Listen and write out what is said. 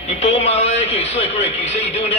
You pull my leg here, Slick Rick. You see you doing that?